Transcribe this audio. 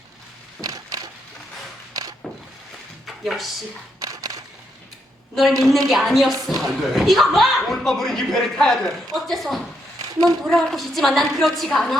역시 널 믿는 게 아니었어. 안 돼. 이거 놔! 오늘 밤 우린 이 배를 타야 돼. 어째서? 넌 돌아갈 곳이 있지만 난 그렇지가 않아.